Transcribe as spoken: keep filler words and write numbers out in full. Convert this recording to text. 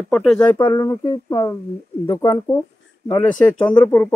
ଏପଟେ ଯାଇପାରିଲୁନୁ କି ଦୋକାନକୁ, ନହେଲେ ସେ ଚନ୍ଦ୍ରପୁର।